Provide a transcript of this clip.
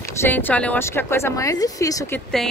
Gente, olha, eu acho que a coisa mais difícil que tem